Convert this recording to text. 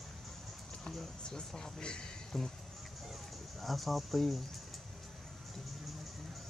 យកសសវិញ អសពីរ។